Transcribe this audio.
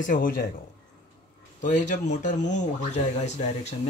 से हो जाएगा वो। तो ये जब मोटर मूव हो जाएगा इस डायरेक्शन में।